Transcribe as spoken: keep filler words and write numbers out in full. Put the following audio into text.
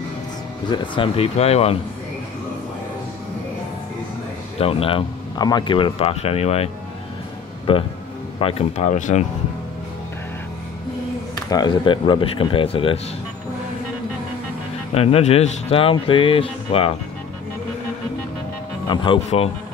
Is it a ten p play one? Don't know. I might give it a bash anyway, but by comparison, that is a bit rubbish compared to this. No nudges down, please. Well, I'm hopeful.